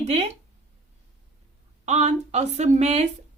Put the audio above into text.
An, ası, mez.